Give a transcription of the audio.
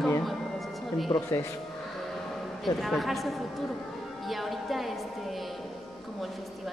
Como en proceso. En proceso. De trabajarse a futuro. Y ahorita, como el festival.